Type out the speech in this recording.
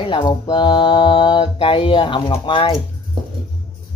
Là một cây hồng ngọc mai.